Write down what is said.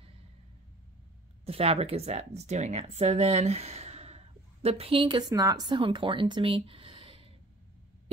The fabric is doing that. So then the pink is not so important to me.